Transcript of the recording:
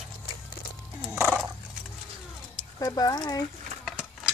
Bye-bye.